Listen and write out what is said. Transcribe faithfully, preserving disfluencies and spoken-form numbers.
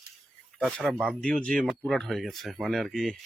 তাছাড়া বাদ দিয়েও যে পুরাট হয়ে গেছে, মানে আর কি।